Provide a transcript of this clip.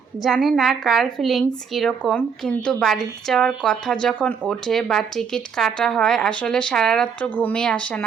জানি না কার ফিলিংস কীরকম, কিন্তু বাড়িতে যাওয়ার কথা যখন ওঠে বা টিকিট কাটা হয়, আসলে সারা রাত্র ঘুমিয়ে আসে না।